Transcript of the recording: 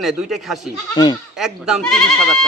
দুইটাই খাসি, একদম 30,000 টাকা।